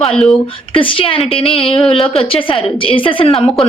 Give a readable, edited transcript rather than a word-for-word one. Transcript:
వాళ్ళు క్రిస్టియానిటీని లోకి వచ్చేసారు, జీసస్ని నమ్ముకున్నారు.